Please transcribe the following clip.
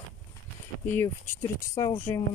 И в 4 часа уже ему.